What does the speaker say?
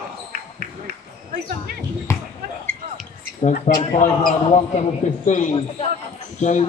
Men's Pan 5 round 1, table 15. James.